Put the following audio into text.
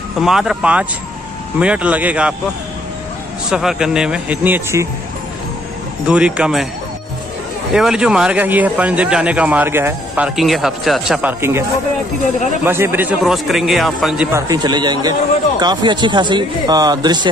तो मात्र 5 मिनट लगेगा आपको सफ़र करने में, इतनी अच्छी दूरी कम है। ये वाली जो मार्ग है ये है पंचदीप जाने का मार्ग है। पार्किंग है, सबसे अच्छा पार्किंग है। बस ये ब्रिज को क्रॉस करेंगे आप पंचदीप पार्किंग चले जाएंगे। काफ़ी अच्छी खासी दृश्य।